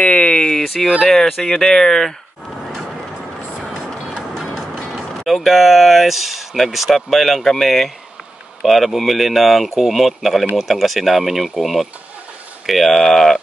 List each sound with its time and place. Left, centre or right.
0.0 s a sound: left
1.0 s speech: centre
4.3 s speech: centre